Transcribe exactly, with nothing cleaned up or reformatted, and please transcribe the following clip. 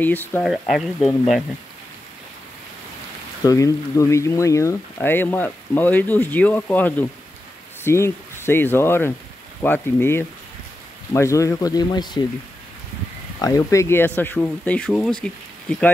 Isso tá ajudando mais, né? Tô vindo dormir de manhã. Aí a maioria dos dias eu acordo cinco, seis horas, quatro e meia. Mas hoje eu acordei mais cedo. Aí eu peguei essa chuva. Tem chuvas que, que caem.